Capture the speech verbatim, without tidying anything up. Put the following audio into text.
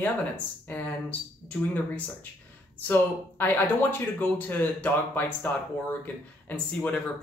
Evidence and doing the research. So I, I don't want you to go to dog bites dot org and, and see whatever